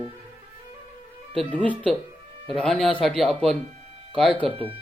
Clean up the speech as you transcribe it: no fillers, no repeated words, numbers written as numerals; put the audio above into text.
तंदुरुस्त राहण्यासाठी आपण काय करतो?